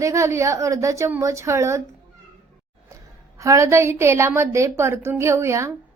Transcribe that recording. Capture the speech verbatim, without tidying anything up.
घालूया अर्धा चम्मच हळद. हळदही तेलामध्ये परतून घेऊया.